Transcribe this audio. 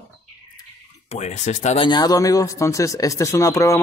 Pues está dañado, amigos. Entonces, esta es una prueba más.